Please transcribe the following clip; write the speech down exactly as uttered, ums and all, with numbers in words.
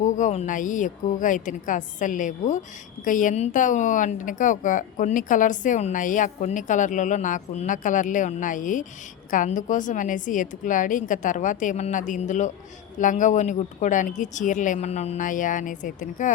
తక్కువగా ఉన్నాయి. ఎక్కువగా అయితే కనుక అస్సలు లేవు. ఇంకా ఎంత అంటే కనుక ఒక కొన్ని కలర్సే ఉన్నాయి. ఆ కొన్ని కలర్లలో నాకు ఉన్న కలర్లే ఉన్నాయి. ఇంకా అందుకోసం అనేసి ఎతుకులాడి ఇంకా తర్వాత ఏమన్నా ఇందులో లంగా ఓణి కుట్టుకోవడానికి చీరలు ఏమన్నా ఉన్నాయా అనేసి అయితే కనుక.